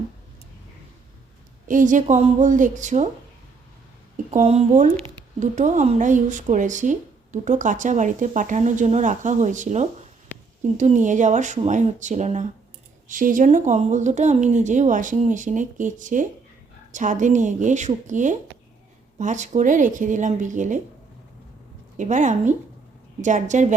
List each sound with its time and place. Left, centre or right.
1.6 s speech: right
4.3 s speech: right
21.9 s speech: right